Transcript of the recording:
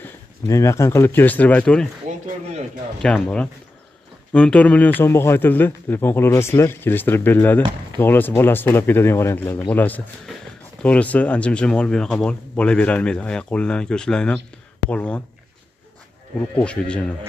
Buni ham yaqin qilib kelishtirib aytavering. 14 million kam. Kam bor, ha? 14 million so'm baho aytildi. Telefon qilaverasizlar, kelishtirib beriladi. To'g'risi bolasi to'lab ketadigan variantlardan. Bolasi to'g'risi ancha-muncha mol bunaqa mol bola berolmaydi. Oyoq qo'lidan ko'rsanglar ham polvon urug'ga o'xshaydi jonivor.